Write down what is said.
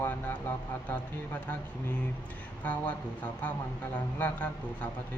Katvāna labhantatthe padakkhiṇe. Bhavatu sabbamaṅgalaṃ, rakkhantu sabbadevatā,